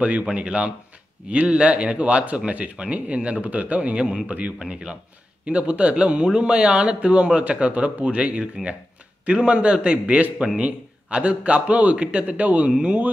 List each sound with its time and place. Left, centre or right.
0.0 s a man's voice: right